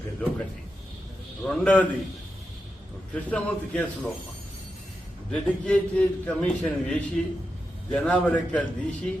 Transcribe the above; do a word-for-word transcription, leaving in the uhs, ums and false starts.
ఇది ఒకటి. రెండవది, కృష్ణమూర్తి కేసులో డెడికేటెడ్ కమిషన్ వేసి జనాభా లెక్కలు తీసి.